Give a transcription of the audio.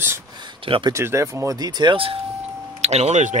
Check out pictures there for more details. And owner's